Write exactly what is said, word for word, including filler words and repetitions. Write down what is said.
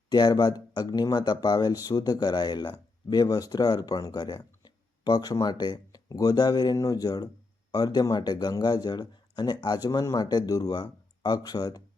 ત્યારબાદ અગ્નિમાં તપાવેલ શુદ્ધ કરાયેલા બે વસ્ત્ર અર્પણ કર્યા. પક્ષ માટે ગોદાવરીનું જળ, અર્ઘ્ય માટે ગંગાજળ અને આચમન માટે દુર્વા, અક્ષત.